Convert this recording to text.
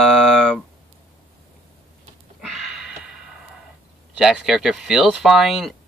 Jack's character feels fine.